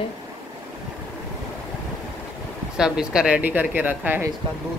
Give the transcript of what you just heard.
सब इसका रेडी करके रखा है, इसका दूध।